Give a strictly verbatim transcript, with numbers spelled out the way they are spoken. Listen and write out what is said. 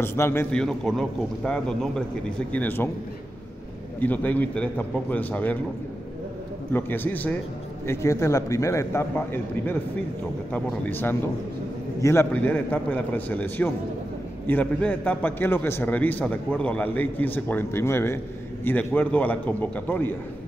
Personalmente yo no conozco, me está dando nombres que ni sé quiénes son y no tengo interés tampoco en saberlo. Lo que sí sé es que esta es la primera etapa, el primer filtro que estamos realizando, y es la primera etapa de la preselección. Y en la primera etapa, ¿qué es lo que se revisa de acuerdo a la ley quince cuarenta y nueve y de acuerdo a la convocatoria?